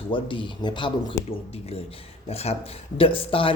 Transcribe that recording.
ถือว่าดีในภาพรวมคือดวงดีเลยนะครับ The Star.